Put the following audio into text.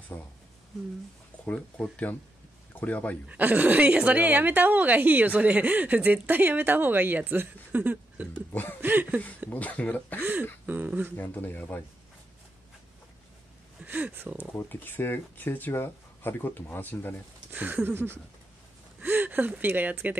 さ、これこうやってこれやばいよ。いや、それやめた方がいいよ、それ。絶対やめた方がいいやつ。うん、ボタンぐらいやんとね、やばい。そう。こうやって寄生虫がはびこっても安心だね。ハッピーがやっつけて。